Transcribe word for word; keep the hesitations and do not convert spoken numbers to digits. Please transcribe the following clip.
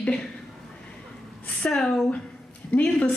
So, needless